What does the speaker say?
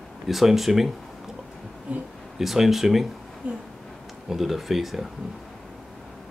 You saw him swimming? You saw him swimming? Yeah. Onto the face, yeah.